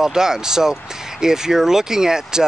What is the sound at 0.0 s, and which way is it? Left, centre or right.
Speech, centre.